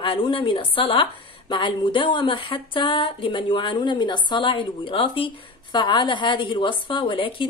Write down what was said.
يعانون من الصلع مع المداومة، حتى لمن يعانون من الصلع الوراثي فعال هذه الوصفة، ولكن.